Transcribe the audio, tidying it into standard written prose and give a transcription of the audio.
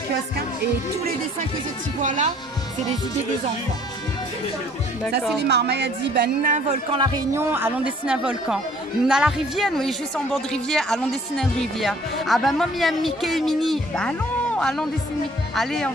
Kiosque, hein, et tous les dessins que zot i voi la, c'est les idées des enfants. D'accord. Sa, sé lé marmay la di, bin, nou néna in volkan La Rényon, alon désine in volkan. Nou néna la rivièr, nou lé zis an bor de rivièr, alon désine in rivièr. Ah bin, moin, mi èm Mickey é Minnie. Bin, alon désine Mickey. Alé, on